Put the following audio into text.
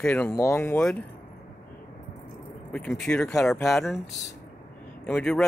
Located in Longwood. We computer cut our patterns, and we do